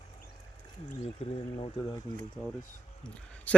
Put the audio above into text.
एकरी 9 ते 10 क्विंटलचा ॲव्हरेज.